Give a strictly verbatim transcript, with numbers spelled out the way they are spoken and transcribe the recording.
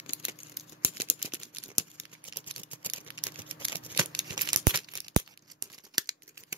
(no speech)